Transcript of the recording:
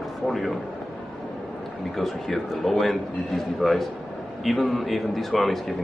Portfolio, because we have the low end with this device. Even this one is having